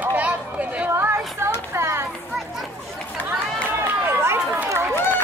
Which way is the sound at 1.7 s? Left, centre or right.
Right.